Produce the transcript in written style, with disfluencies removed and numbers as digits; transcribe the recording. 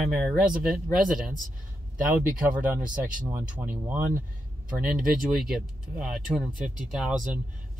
Primary residence, that would be covered under Section 121. For an individual, you get $250,000.